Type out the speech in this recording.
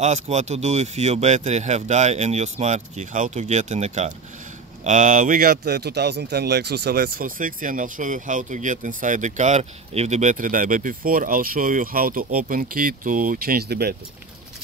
Ask what to do if your battery have die and your smart key, how to get in the car. We got 2010 Lexus LS460 and I'll show you how to get inside the car if the battery die. But before, I'll show you how to open key to change the battery.